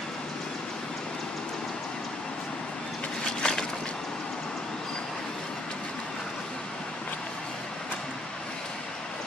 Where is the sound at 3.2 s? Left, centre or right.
Centre.